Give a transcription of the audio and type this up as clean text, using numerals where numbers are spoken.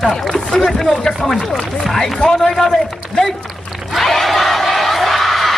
すべてのお客様に最高の笑顔で礼。